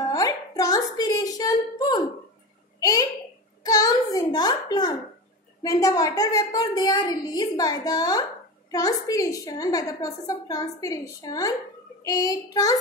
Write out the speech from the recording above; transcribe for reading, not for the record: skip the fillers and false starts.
Transpiration pull. It comes in the plant. When the water vapor they are released by the transpiration, by the process of transpiration, a